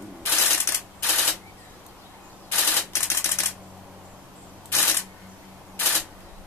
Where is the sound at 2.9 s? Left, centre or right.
Left.